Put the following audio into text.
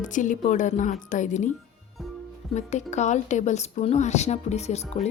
Chilli ಪೌಡರ್ನ ಹಾಕ್ತಾಯಿದ್ದೀನಿ. ಮತ್ತು 1/4 ಟೇಬಲ್ ಸ್ಪೂನು ಅರಿಶಿನ ಪುಡಿ ಸೇರಿಸ್ಕೊಳ್ಳಿ.